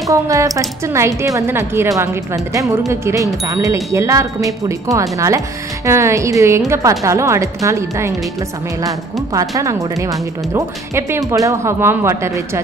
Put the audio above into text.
First நைட்டே வந்து நான் கீரை வாங்கிட்டு வந்துட்டேன். முருங்கைக்கீரை எங்கள் ஃபேமிலியில் எல்லாருக்குமே பிடிக்கும். அதனால் இது எங்கே பார்த்தாலும் அடுத்த நாள் இதுதான் எங்கள் வீட்டில் சமையலாக இருக்கும். பார்த்தா நாங்கள் உடனே வாங்கிட்டு வந்துடுவோம். எப்பயும் போல் வார்ம் வாட்டர் வச்சாச்சு.